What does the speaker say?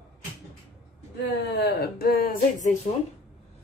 بزيت الزيتون.